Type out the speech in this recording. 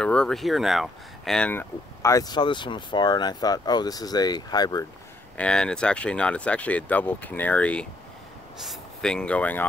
We're over here now, and I saw this from afar and I thought, oh, this is a hybrid, and it's actually not. It's actually a double canary thing going on.